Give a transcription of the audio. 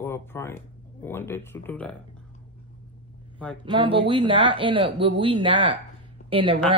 Or a prank. When did you do that? Like, Mom, but we not in the.